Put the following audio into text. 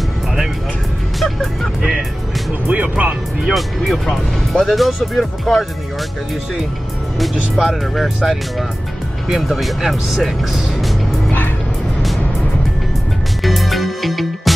Oh, there we go. Yeah, we a problem. New York, we a problem. But there's also beautiful cars in New York. As you see, we just spotted a rare sighting of a BMW M6. Wow.